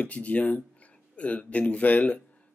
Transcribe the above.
Quotidien, des nouvelles.